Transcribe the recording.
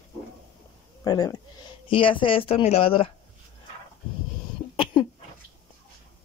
Espérenme. Y hace esto en mi lavadora.